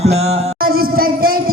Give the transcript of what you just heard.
Respected.